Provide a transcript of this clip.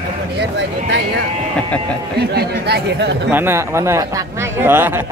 Kemudian 2 juta ya. 2 juta ya. Mana mana? Kotakna ya.